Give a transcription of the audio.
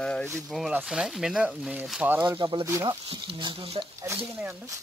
ඉතින් බොහොම ලස්සනයි. මෙන්න මේ පාරවල් කපලා තියෙනවා මිනිසුන්ට ඇවිදගෙන යන්න.